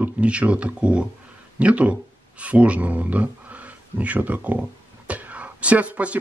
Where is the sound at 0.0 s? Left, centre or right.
Centre.